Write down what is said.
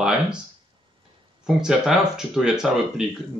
Lines. Funkcja ta wczytuje cały plik.